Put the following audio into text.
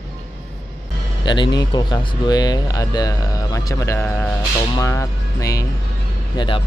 Dan ini kulkas gue ada macam, ada tomat nih. Ini ada apa?